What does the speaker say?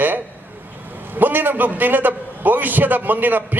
ಮುಂದಿನ ದಿನದ ಭವಿಷ್ಯದ ಮುಂದಿನ.